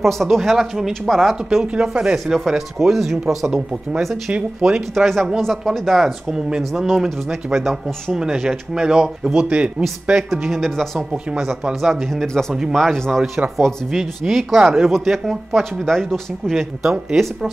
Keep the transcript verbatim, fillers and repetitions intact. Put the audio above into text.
Processador relativamente barato pelo que ele oferece. Ele oferece coisas de um processador um pouquinho mais antigo, porém que traz algumas atualidades, como menos nanômetros, né, que vai dar um consumo energético melhor. Eu vou ter um espectro de renderização um pouquinho mais atualizado, de renderização de imagens na hora de tirar fotos e vídeos. E, claro, eu vou ter a compatibilidade do cinco G. Então, esse processador